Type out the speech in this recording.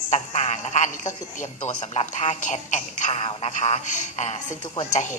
ต่างๆนะคะ อันนี้ก็คือเตรียมตัวสำหรับท่า cat and cow นะคะ ซึ่งทุกคนจะเห็น